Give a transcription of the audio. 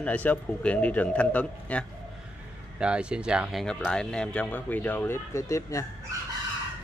Ở shop phụ kiện đi rừng Thanh Tuấn nha. Rồi xin chào, hẹn gặp lại anh em trong các video clip kế tiếp nha.